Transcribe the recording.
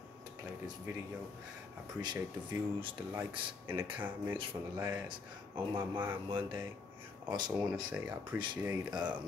To play this video. I appreciate the views, the likes, and the comments from the last On My Mind Monday. Also want to say I appreciate